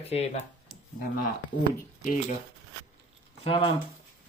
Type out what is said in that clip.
Kéne, de már úgy ég a szemem.